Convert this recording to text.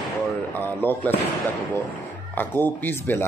ল' ক্লাছেছবিলাক হ'ব। আকৌ পিছবেলা।